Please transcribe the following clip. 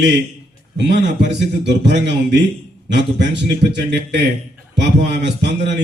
అమ్మా నా పరిస్థితి దుర్భరంగా ఉంది, నాకు పెన్షన్ ఇప్పించండి అంటే పాపం ఆమె స్పందన.